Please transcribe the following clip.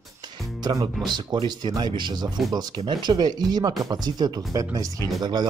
Trenutno se koristi najviše za fudbalske mečeve i ima kapacitet od 15.000 gledalaca.